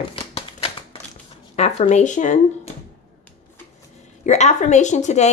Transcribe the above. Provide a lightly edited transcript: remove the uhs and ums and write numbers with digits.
Affirmation. Your affirmation today